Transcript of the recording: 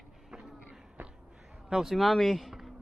Tapos si Mami.